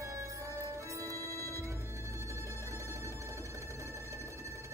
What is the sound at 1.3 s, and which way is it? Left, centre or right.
Music, left.